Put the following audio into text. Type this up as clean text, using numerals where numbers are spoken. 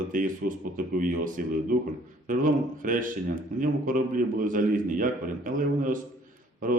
Ісус потопив його силою духу, джерелом хрещення. На ньому кораблі були залізні якорі, але вони.